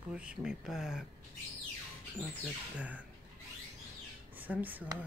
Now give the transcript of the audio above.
Push me back. Look at that. Samson.